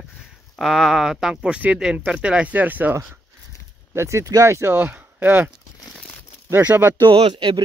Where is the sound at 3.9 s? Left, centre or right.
Right.